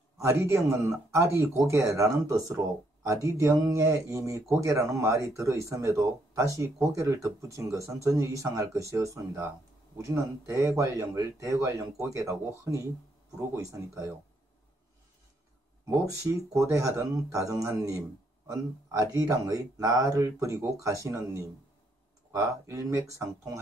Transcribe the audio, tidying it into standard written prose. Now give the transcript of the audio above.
아리령은 아리고개라는 뜻으로 아리령에 이미 고개라는 말이 들어있음에도 다시 고개를 덧붙인 것은 전혀 이상할 것이 없습니다. 우리는 대관령을 대관령 고개라고 흔히 부르고 있으니까요. 몹시 고대하던 다정한 님은 아리랑의 나를 버리고 가시는 님과 일맥상통합니다.